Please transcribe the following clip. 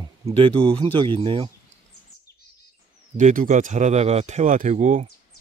뇌두 흔적이 있네요. 뇌두가 자라다가 퇴화되고.